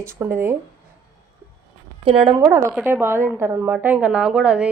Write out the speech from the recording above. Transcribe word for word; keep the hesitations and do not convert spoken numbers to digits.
తెచ్చుకునేది. తినడం కూడా అదొకటే బాగా తింటారనమాట. ఇంకా నాకు కూడా అదే.